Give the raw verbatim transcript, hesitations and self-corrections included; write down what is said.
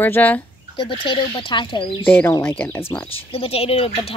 Georgia, The potato potatoes. They don't like it as much. The potato potatoes.